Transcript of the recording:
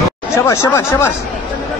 शाबाश शाबाश शाबाश।